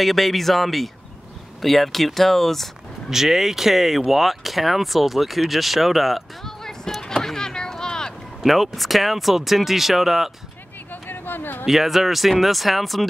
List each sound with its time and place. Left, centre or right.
0.0 s speech: centre
3.1 s speech: centre
8.5 s speech: centre
10.9 s a sound: left
11.6 s speech: centre